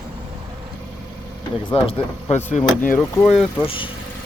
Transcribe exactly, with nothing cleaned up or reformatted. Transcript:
Як завжди, працюємо однією рукою, тож.